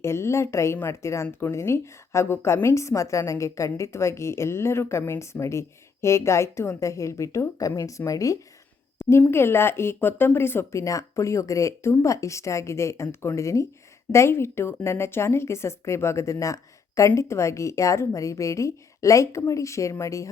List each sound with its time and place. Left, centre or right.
0.0 s speech: left
9.0 s a sound: left
9.3 s speech: left